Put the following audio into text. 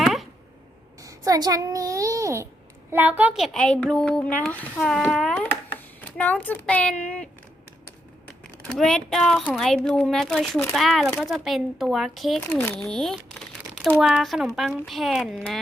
ส่วนชั้นนี้ เราก็เก็บ iBloom นะคะ น้องจะเป็น Bread Doll ของ iBloom นะ ตัว Sugar แล้วก็จะเป็นตัวเค้กหมี ตัวขนมปังแผ่นนะ